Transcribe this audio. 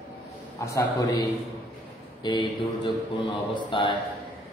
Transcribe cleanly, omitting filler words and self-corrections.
আশা করি এই দুর্যোগপূর্ণ অবস্থায়।